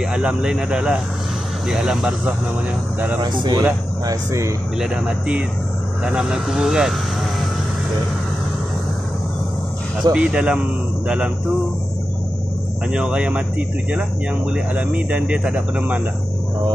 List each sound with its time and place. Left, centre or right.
0.0 s speech: centre
3.3 s speech: right
4.0 s speech: right
4.7 s speech: centre
10.1 s speech: centre
12.9 s speech: centre
14.5 s speech: right